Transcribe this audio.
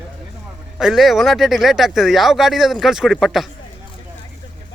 ಇಲ್ಲಿ 108ಗೆ ಲೇಟ್ ಆಗ್ತದೆ. ಯಾವ ಗಾಡಿ ಇದೆ ಅದನ್ನು ಕಳಿಸ್ಕೊಡಿ ಪಟ್ಟ.